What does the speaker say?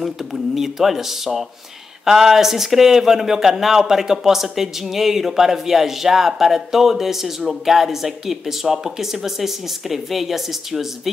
Muito bonito, olha só. Ah, se inscreva no meu canal para que eu possa ter dinheiro para viajar para todos esses lugares aqui, pessoal. Porque se você se inscrever e assistir os vídeos,